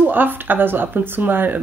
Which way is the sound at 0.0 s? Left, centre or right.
Right.